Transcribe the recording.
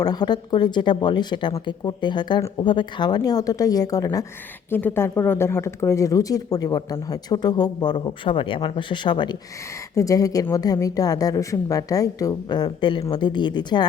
ওরা হঠাৎ করে যেটা বলে সেটা আমাকে করতে হয়, কারণ ওভাবে খাওয়া নিয়ে অতটা ইয়ে করে না, কিন্তু তারপর ওদের হঠাৎ করে যে রুচির পরিবর্তন হয়, ছোট হোক বড় হোক সবারই, আমার বাসায় সবারই। তো যাই হোক, এর মধ্যে আমি একটু আদা রসুন বাটা একটু তেলের মধ্যে দিয়ে দিচ্ছি। আর